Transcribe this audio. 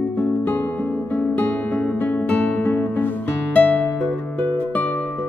(no speech)